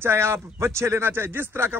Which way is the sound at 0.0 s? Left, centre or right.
Centre.